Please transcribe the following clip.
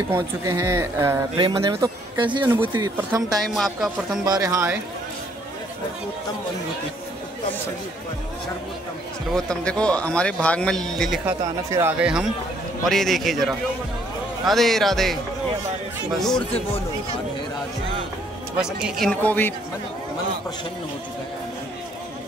पहुंच चुके हैं प्रेम मंदिर में। तो कैसी अनुभूति हुई? प्रथम टाइम आपका, प्रथम बार यहाँ आए? सर्वोत्तम अनुभूति, सर्वोत्तम। सर्वोत्तम। देखो हमारे भाग में लिखा था ना, फिर आ गए हम। और ये देखिए जरा, राधे राधे। बस जोर से बोलो राधे राधे। बस इनको भी मन प्रसन्न हो चुका है।